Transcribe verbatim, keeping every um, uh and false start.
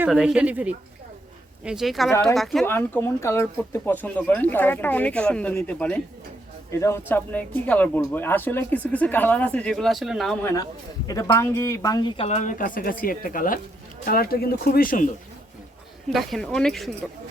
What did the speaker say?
দেখেন। ডেলিভারি। এই যে কালারটা দেখেন, আনকমন কালার পরতে পছন্দ করেন তারা কিন্তু এই কালারটা অনেক সুন্দর। কালারটা নিতে পারেন। এটা হচ্ছে আপনি কি কালার বলবো, আসলে কিছু কিছু কালার আছে যেগুলো আসলে নাম হয় না। এটা বাঙ্গি, বাঙ্গি কালারের কাছাকাছি একটা কালার। কালারটা কিন্তু খুবই সুন্দর। দেখেন অনেক সুন্দর।